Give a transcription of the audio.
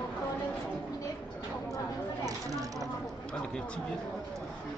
Hold da kæft, 10-1.